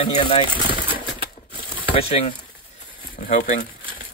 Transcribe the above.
Many a night wishing and hoping.